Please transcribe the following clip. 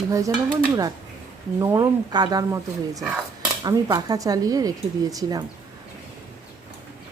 হয় জানো বন্ধুরা, নরম কাদার মতো হয়ে যায়। আমি পাখা চালিয়ে রেখে দিয়েছিলাম।